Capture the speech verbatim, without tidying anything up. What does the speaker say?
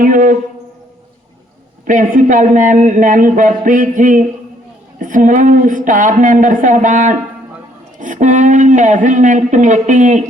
یوگ principal ma'am ma'am Gurpreet جی، سموہ staff member صاحبان، school management committee.